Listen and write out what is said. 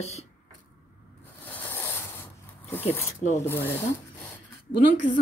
Çok yakışıklı oldu bu arada. Bunun kızı.